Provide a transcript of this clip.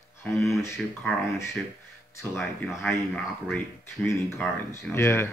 Home ownership, car ownership, to like, you know, how you even operate community gardens, you know,